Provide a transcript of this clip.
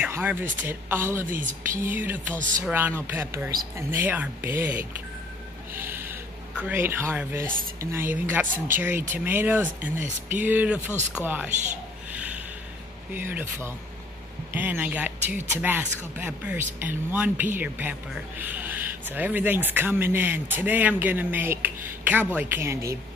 Harvested all of these beautiful serrano peppers, and they are big. Great harvest. And I even got some cherry tomatoes and this beautiful squash. Beautiful. And I got 2 Tabasco peppers and 1 Peter pepper. So everything's coming in. Today I'm gonna make cowboy candy.